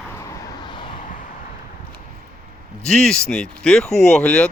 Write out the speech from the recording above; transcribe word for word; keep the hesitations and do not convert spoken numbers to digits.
Дійсний техогляд.